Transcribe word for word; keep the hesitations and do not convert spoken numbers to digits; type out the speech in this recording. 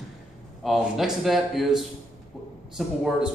Um, next to that is, simple word is.